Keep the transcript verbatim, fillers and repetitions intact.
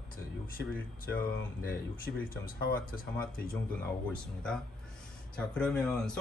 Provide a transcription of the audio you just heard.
육십일. 네, 육십일 점 사 와트, 삼 와트 이 정도 나오고 있습니다. 자, 그러면.